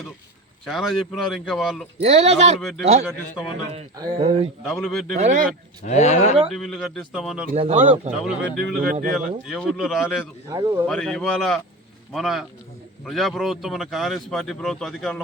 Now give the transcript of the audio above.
చాలా చెప్పినారు. ఇంకా వాళ్ళు డబుల్ బెడ్రూమ్ ఇల్లు కట్టిస్తామన్నారు, డబుల్ బెడ్రూమ్ ఇల్లు కట్టిస్తామన్నారు, డబుల్ బెడ్రూమ్ ఇల్లు కట్టియాలి, ఏ ఊర్లో రాలేదు. మరి ఇవాళ మన ప్రజాప్రభుత్వం, మన కాంగ్రెస్ పార్టీ ప్రభుత్వం అధికారంలో.